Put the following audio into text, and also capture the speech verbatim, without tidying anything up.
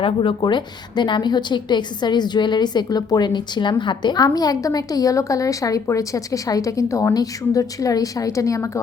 তাড়াহুড়ো করে দেন আমি হচ্ছে একটু অ্যাক্সেসরিজ, জুয়েলারিস এগুলো পরে নিচ্ছিলাম হাতে। আমি একদম একটা ইয়েলো কালারের শাড়ি পরেছি আজকে। শাড়িটা কিন্তু অনেক সুন্দর ছিল আর এই শাড়িটা নিয়ে আমাকে।